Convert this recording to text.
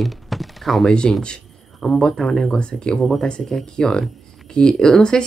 Calma, gente. Vamos botar o negócio aqui. Eu vou botar isso aqui aqui, ó. Que eu não sei.